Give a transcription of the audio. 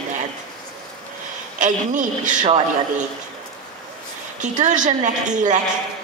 Egy népi sarjadék. Ki törzsemnek élek,